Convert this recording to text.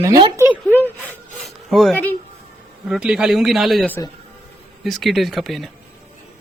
ને? રોટલી હું હોય. કરી. રોટલી ખાલી ઊંઘીને હાલે જશે, બિસ્કીટ જ ખપે એને.